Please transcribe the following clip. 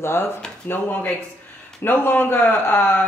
Love, no longer.